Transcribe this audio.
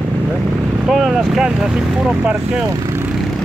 Todas las calles, así puro parqueo.